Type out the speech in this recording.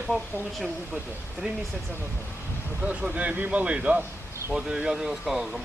Отримав УБД 3 місяці назад. Ну хорошо, де мій малий, да? От я тобі розказував за.